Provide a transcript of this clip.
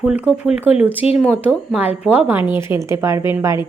ফুলকো ফুলকো লুচির মতো মালপোয়া বানিয়ে ফেলতে পারবেন বাড়িতে।